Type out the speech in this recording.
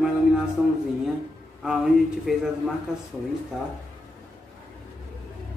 Uma iluminaçãozinha aonde a gente fez as marcações, tá?